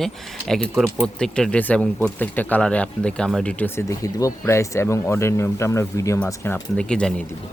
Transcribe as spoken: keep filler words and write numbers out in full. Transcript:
এক এক করে প্রত্যেকটা ড্রেস এবং প্রত্যেকটা কালারে আপনাদেরকে আমরা ডিটেলসে দেখিয়ে দিব। প্রাইস এবং অর্ডার নিয়মটা আমরা ভিডিও মাঝখানে আপনাদেরকে জানিয়ে দিব।